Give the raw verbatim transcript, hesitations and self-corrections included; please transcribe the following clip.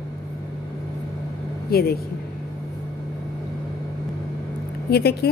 ये देखिए, ये देखिए।